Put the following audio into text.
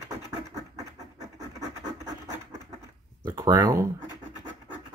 The crown.